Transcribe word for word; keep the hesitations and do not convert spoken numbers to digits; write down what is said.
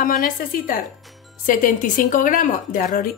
Vamos a necesitar setenta y cinco gramos de arroz,